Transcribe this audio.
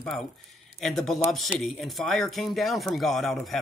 About, and the beloved city, and fire came down from God out of heaven.